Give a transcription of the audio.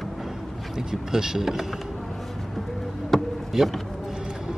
I think you push it. Yep.